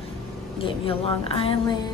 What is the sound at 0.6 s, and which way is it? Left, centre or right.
Speech, centre.